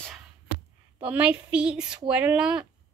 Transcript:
But my feet sweat a lot.